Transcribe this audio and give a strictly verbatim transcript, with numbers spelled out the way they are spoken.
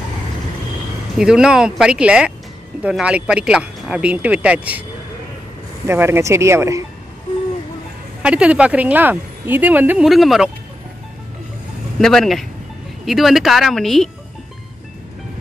இது இன்னும் பறிக்கல, இதோ நாளைக்கு பறிக்கலாம் அப்படின்ட்டு விட்டாச்சு. இந்த பாருங்க செடியாக வர. அடுத்தது பார்க்குறீங்களா, இது வந்து முருங்கை மரம். இந்த பாருங்க, இது வந்து காராமணி.